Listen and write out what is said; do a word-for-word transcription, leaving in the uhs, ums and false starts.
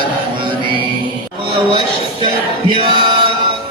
आत्मने अवष्टभ्य.